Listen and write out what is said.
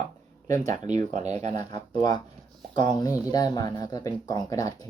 เริ่มจากรีวิวก่อนเลยกันนะครับ ตัวกล่องนี่ที่ได้มานะก็เป็นกล่องกระดาษ